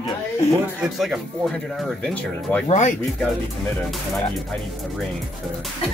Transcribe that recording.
Well, it's like a 400-hour adventure. Like, right. We've got to be committed, and I need a ring to.